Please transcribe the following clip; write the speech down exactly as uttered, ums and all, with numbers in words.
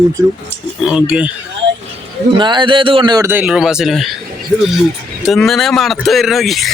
Okay, ഇത് ഇത് കൊണ്ടുപോയി കൊടുത്ത റുബാസിന് തിന്നണ മണത്ത് വരുന്ന നോക്കി.